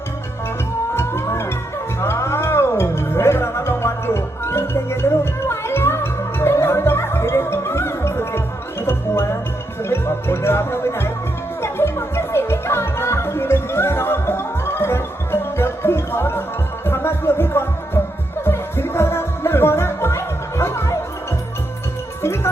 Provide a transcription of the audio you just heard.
อ้าวเฮ้ยกำลังรับรางวัลอยู่ ใจเย็นนะลูก ไม่ไหวแล้ว ไม่ต้องเดี๋ยวไม่ต้องกลัวนะจะไม่ ขอบคุณครับ เราไปไหน อย่าทิ้งผมฉันสิพี่ก่อนนะ พี่ไม่ทิ้งแน่นอนเดี๋ยวพี่ขอทำหน้าที่ของพี่ก่อนชีวิตเรานะนั่งก่อนนะ ไหวไม่ไหว ชีวิต